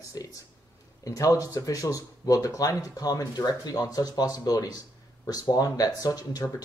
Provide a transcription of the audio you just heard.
States. Intelligence officials, while declining to comment directly on such possibilities, respond that such interpretations.